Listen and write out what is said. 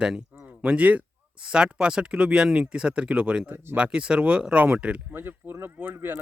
दाणे म्हणजे 60-65 किलो बियाणं निघते 70 किलोपर्यंत. बाकी सर्व रॉ मटेरियल. म्हणजे पूर्ण बोंड बियाणं.